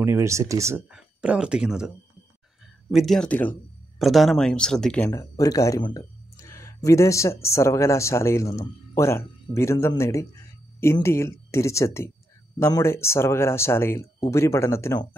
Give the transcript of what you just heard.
Universities പ്രവർത്തിക്കുന്നത്. വിദ്യാർത്ഥികൾ പ്രധാനമായും ശ്രദ്ധിക്കേണ്ട ഒരു കാര്യമുണ്ട്. വിദേശ സർവകലാശാലയിൽ നിന്നും ഒരാൾ ബിരുദം നേടി ഇന്ത്യയിൽ തിരിച്ചെത്തി നമ്മുടെ സർവകലാശാലയിൽ ഉപരിപഠനത്തിനോ.